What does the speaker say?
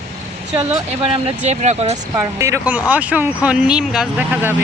চলো এবার আমরা জেব্রা ক্রস পার হই। এরকম অসংখ্য নিম গাছ দেখা যাবে।